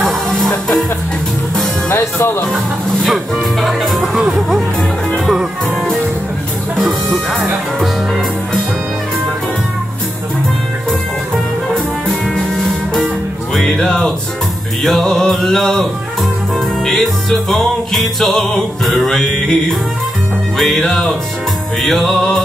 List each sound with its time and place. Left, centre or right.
0.3 s music: centre
1.9 s speech: left
2.5 s speech: centre
3.6 s music: centre
6.9 s music: centre
12.4 s music: centre